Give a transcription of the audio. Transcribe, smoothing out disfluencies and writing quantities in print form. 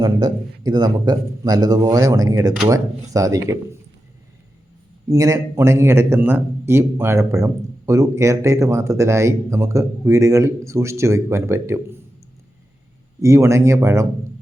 കൊണ്ട് ഇത് നമുക്ക് നല്ലതുപോലെ ഉണങ്ങിയെടുക്കുവാൻ സാധിക്കും. ഇങ്ങനെ ഉണങ്ങിയെടുക്കുന്ന ഈ വാഴപ്പഴം ഒരു എയർ ടൈറ്റ് പാത്രത്തിലായി നമുക്ക് വീടുകളിൽ സൂക്ഷിച്ചു വയ്ക്കുവാൻ പറ്റും. ഈ ഉണങ്ങിയ പഴം.